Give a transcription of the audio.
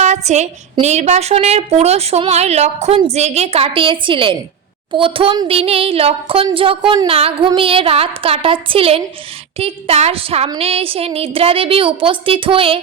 আছে, নির্বাসনের পুরো সময় লক্ষ্মণ জেগে কাটিয়েছিলেন। প্রথম দিনেই লক্ষ্মণ যখন না ঘুমিয়ে রাত কাটাচ্ছিলেন, ঠিক তার সামনে এসে নিদ্রাদেবী উপস্থিত হয়ে।